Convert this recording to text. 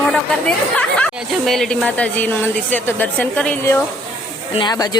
મોટો કરી દે. જો મેલડી માતાજીનું મંદિર છે તો દર્શન કરી લ્યો. અને આ બાજુ.